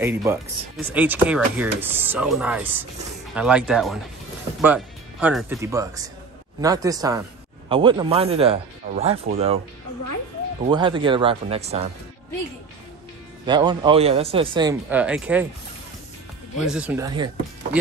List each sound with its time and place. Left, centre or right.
0.0 s speech: centre
10.6 s speech: centre
13.5 s speech: centre
16.5 s speech: centre